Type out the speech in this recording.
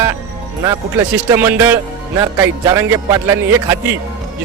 ना कुठलं शिष्टमंडळ ना काही, जरांगे पाटलांनी एक हाती जी.